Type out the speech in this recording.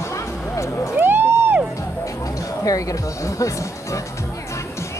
Very good at both of those.